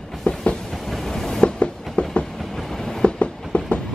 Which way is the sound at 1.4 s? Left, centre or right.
Left.